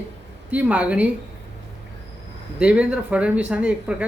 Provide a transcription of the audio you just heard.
ती मागणी देवेंद्र फडणवीसांनी एक प्रकारे.